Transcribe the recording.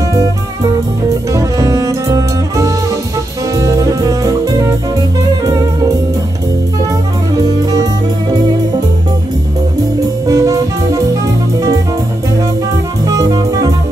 (no speech)